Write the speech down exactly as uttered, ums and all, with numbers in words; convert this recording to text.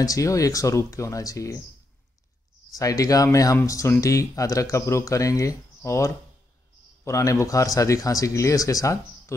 चाहिए और एक स्वरूप के होना चाहिए। साइटिका में हम शुंठी अदरक का प्रयोग करेंगे और पुराने बुखार, सर्दी खांसी के लिए इसके साथ।